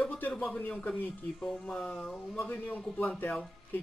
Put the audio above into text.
Eu vou ter uma reunião com a minha equipa, uma reunião com o plantel, que a